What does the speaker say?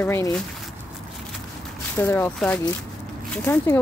Rainy, so they're all soggy. They're crunching a